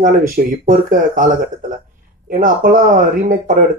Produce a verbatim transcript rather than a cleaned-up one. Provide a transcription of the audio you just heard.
விஷயம் இப்போ இருக்க காலகட்டத்தில். ஏன்னா அப்போல்லாம் ரீமேக் படம் எடுத்து.